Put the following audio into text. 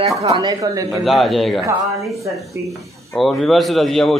खाने को, लेकिन मज़ा आ जाएगा। खा नहीं सकती। और व्यूअर्स, रजिया वो।